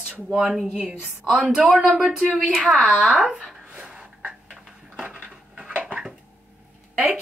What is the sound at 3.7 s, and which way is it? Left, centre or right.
Gasp, right.